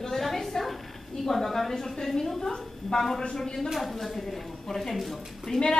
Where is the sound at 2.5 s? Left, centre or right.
Left.